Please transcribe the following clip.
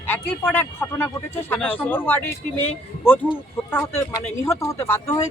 একের পর এক ঘটনা ঘটেছে। 27 নম্বর ওয়ার্ডে একটি মেয়ে বধূ হত্যা হতে মানে নিহত হতে বাধ্য হয়েছে।